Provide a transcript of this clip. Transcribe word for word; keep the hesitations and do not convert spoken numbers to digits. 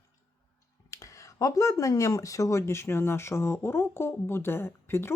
Обладнанням сьогоднішнього нашого уроку буде підручник.